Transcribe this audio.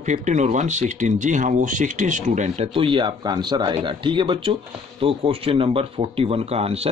15 और 1 16, जी हाँ वो 16 स्टूडेंट है। तो ये आपका आंसर आएगा। ठीक है बच्चों, तो क्वेश्चन नंबर 41 का आंसर।